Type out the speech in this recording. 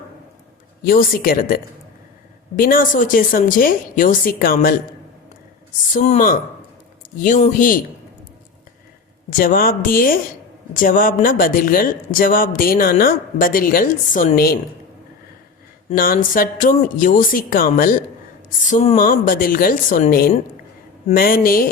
யோசிக்கிறது. பினா சோச்சே சம்ஜே யோசிக்காமல். சும்மா யூ he. ஜவாப் தியே, ஜவாப்னா பதில்கள், ஜவாப் தேனானா பதில்கள் சொன்னேன். நான் சற்றும் யோசிக்காமல் சும்மா பதில்கள் சொன்னேன். மேனே.